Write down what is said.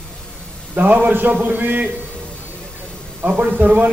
10 वर्षापूर्वी आपण सर्वांनी.